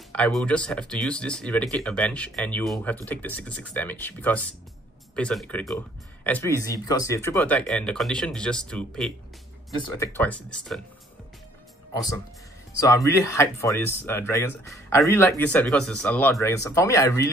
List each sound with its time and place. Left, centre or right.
0.1 s speech: centre
12.8 s speech: centre